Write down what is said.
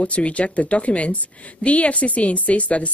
To reject the documents, the EFCC insists that the